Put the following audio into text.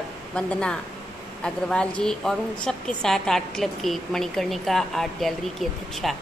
वंदना अग्रवाल जी और उन सब के साथ आर्ट क्लब की मणिकर्णिका आर्ट गैलरी की अध्यक्षा।